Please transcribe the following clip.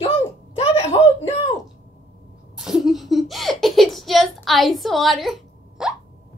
Don't! Stop it, Hope, no! It's just ice water.